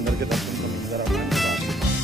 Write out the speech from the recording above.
Kita pun kami.